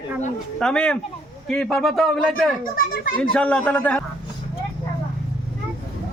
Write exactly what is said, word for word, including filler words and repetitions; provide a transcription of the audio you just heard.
তামিম, কি পারবা তো মিলাইতে? ইনশাল্লাহ। তাহলে দেখা।